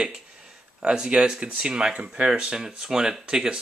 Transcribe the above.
As you guys can see in my comparison, it's one of the thickest